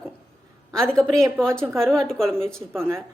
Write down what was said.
அதுக்கப்புறம் எப்போவாச்சும் கருவாட்டு குழம்பு வச்சுருப்பாங்க.